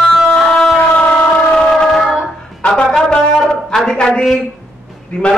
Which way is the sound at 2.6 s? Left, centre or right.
Centre.